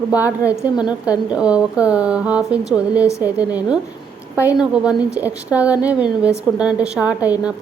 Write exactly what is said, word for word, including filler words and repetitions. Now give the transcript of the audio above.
Border అయితే మనం ఒక హాఫ్ ఇంచ్ వదిలేసి అయితే నేను పైన ఒక వన్ ఇంచ్ ఎక్స్ట్రాగానే నేను వేసుకుంటాను. అంటే షార్ట్ అయినా.